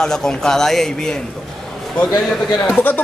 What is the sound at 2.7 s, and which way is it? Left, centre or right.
Speech, left.